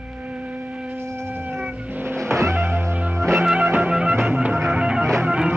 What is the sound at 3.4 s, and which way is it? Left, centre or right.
Music, centre.